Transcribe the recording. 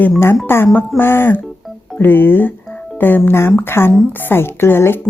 ดื่มน้ำตามมากๆ หรือเติมน้ำคั้นใส่เกลือเล็ก